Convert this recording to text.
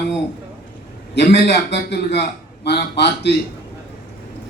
MLA అభ్యర్థులుగా మన party.